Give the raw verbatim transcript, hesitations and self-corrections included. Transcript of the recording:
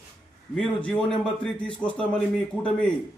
మీరు GO number three తీసుకొస్తామని మీ కూటమి.